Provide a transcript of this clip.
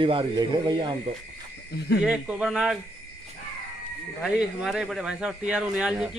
बार देख रहे भैया हम तो। ये कोबरा नाग भाई हमारे बड़े भाई साहब TR Uniyal जी की।